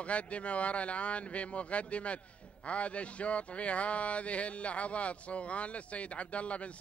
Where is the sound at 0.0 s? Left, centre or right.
Left.